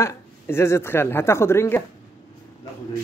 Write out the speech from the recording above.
إزازة خل. هتاخد رنجه؟ ناخد.